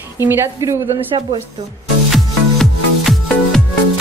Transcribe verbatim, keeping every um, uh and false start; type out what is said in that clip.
Y mirad Gru dónde se ha puesto.